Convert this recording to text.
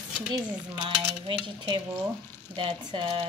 This is my vegetable that